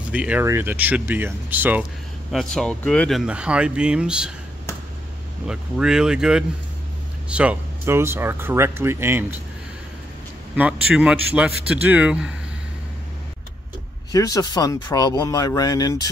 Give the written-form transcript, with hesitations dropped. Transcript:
The area that should be in. So that's all good, and the high beams look really good. So those are correctly aimed. Not too much left to do. Here's a fun problem I ran into.